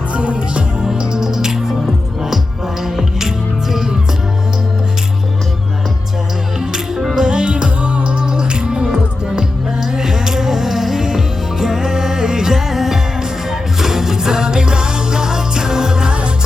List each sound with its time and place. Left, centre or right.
0.1 s music: right
0.9 s music: right
2.8 s music: centre
6.6 s music: centre
7.3 s music: right; by 11.0 s centre
11.6 s music: centre